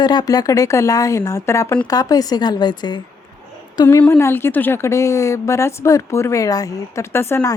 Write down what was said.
जर आपल्याकडे कला आहे ना, तर आपण का पैसे घालवायचे? तुम्ही म्हणाल की तुझ्याकडे बराच भरपूर वेळ आहे, तर तसं नाही.